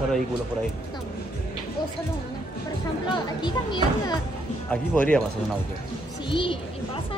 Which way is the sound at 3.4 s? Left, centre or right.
Centre.